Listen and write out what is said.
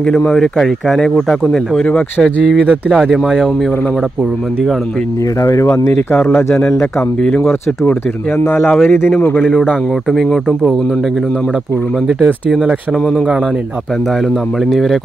അവർ കഴിക്കാനേ കൂട്ടാക്കുന്നില്ല. ഒരുപക്ഷെ ജീവിതത്തിൽ ആദ്യമായാവും ഇവർ നമ്മുടെ പുഴുമന്തി കാണുന്നത്. പിന്നീട് അവർ വന്നിരിക്കാറുള്ള ജനലിന്റെ കമ്പിയിലും കുറച്ചിട്ട് കൊടുത്തിരുന്നു. എന്നാൽ അവരിതിന് മുകളിലൂടെ അങ്ങോട്ടും ഇങ്ങോട്ടും പോകുന്നുണ്ടെങ്കിലും നമ്മുടെ പുഴുമന്തി ടേസ്റ്റ് ചെയ്യുന്ന ലക്ഷണമൊന്നും കാണാനില്ല. അപ്പൊ എന്തായാലും നമ്മളിന്ന് ഇവരെ